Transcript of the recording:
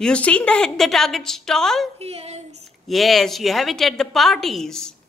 You seen the Hit the Target stall? Yes. Yes, you have it at the parties.